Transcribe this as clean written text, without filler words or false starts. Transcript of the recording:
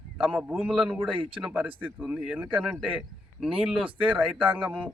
తమ భూములను కూడా ఇచ్చిన పరిస్థితి ఉంది. ఎందుకనంటే నీళ్ళు వస్తే రైతాంగము.